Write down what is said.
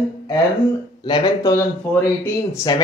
Earn 11,480 in 7.